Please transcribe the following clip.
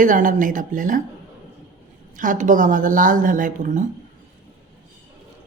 जाणार नाहीत आपल्याला. हात बघा माझा लाल झाला आहे पूर्ण.